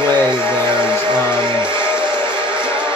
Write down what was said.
Way, there's.